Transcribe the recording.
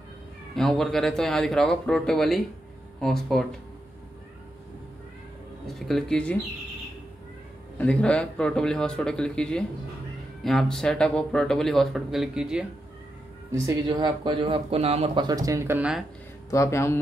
यहाँ ऊपर करें तो यहाँ दिख रहा होगा पोर्टेबली हॉटस्पॉट, इस पर क्लिक कीजिए। दिख रहा है पोर्टेबली हॉटस्पॉट पर क्लिक कीजिए। यहाँ सेटअप और पोर्टेबली हॉटस्पॉट पर क्लिक कीजिए, जिससे कि जो है आपको नाम और पासवर्ड चेंज करना है तो आप यहाँ।